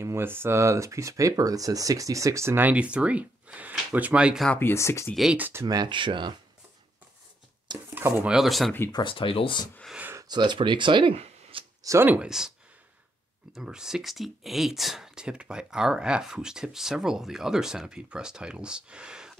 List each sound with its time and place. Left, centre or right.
0.0 s speech: right
2.6 s speech: centre
4.6 s speech: left
5.5 s speech: right
5.9 s speech: right
7.9 s speech: right
8.3 s speech: centre
8.9 s speech: left
10.2 s speech: right
11.8 s speech: right
12.2 s speech: centre
13.6 s speech: centre